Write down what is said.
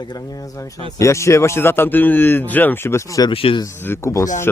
Gram, nie miałem z wami szansy. Ja się właśnie za tamtym drzewem się bez przerwy się z Kubą strzelam.